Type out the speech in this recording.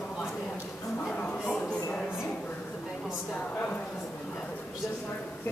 The Vega style.